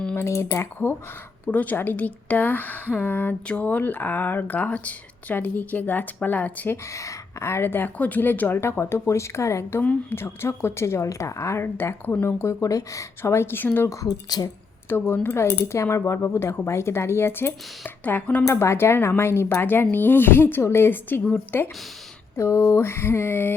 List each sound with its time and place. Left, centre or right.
0.2 s speech: left
1.5 s speech: left
6.8 s speech: left
8.8 s speech: left
13.9 s speech: left
14.8 s speech: left
18.4 s speech: left
22.4 s speech: left